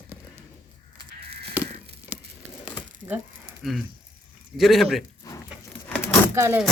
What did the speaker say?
ఇంకా. జరుగు హెబ్రి. కాలేదు.